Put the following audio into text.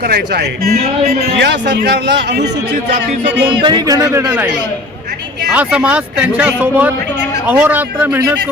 करायचं आहे. या सरकारला अनुसूचित जातीचं कोणतंही घेणं देणं नाही. हा समाज त्यांच्यासोबत अहोरात्र मेहनत.